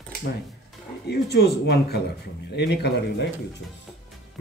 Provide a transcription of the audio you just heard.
Bye. You chose one color from here. Any color you like, you choose.